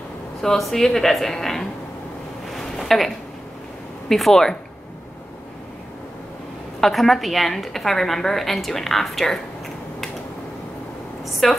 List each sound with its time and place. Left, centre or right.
0.4 s speech: centre
2.6 s a sound: centre
4.1 s speech: centre
6.8 s a woman's voice: centre
11.4 s a woman's voice: centre